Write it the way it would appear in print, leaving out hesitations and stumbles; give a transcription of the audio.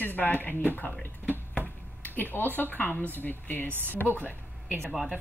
Is back and you cover it. It also comes with this booklet. It's about the